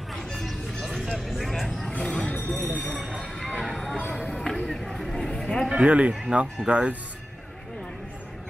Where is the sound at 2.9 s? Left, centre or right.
Centre.